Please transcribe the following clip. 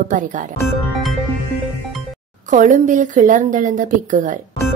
பரிகாரம். கொழும்பில் கிளர்ந்தெழுந்த பிக்குகள்.